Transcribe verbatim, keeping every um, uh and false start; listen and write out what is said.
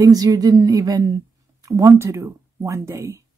Things you didn't even want to do one day.